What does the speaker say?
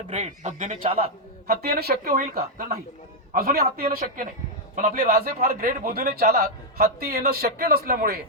Great, बुद्धीने चालाक. हत्ती येणं शक्य होईल का? तर नाही, अजूनही हत्ती येणं शक्य नाही. पण आपले राजे फार ग्रेट, बुद्धीने चालाक, हत्ती येणं शक्य नसल्यामुळे.